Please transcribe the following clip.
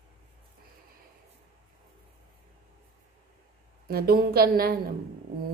Nadunggan na.